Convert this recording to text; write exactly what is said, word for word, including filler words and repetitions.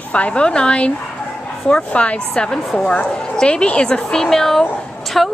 five oh nine, four five seven four. Baby is a female toe.